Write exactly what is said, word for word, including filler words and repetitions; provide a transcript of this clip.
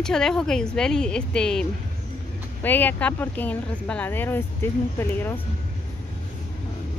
Yo dejo que Yusbeli este, juegue acá porque en el resbaladero este, es muy peligroso.